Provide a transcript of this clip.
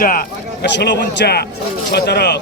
16 50 17।